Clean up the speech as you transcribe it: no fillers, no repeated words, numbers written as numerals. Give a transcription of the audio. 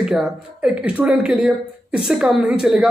क्या है। एक स्टूडेंट के लिए इससे काम नहीं चलेगा।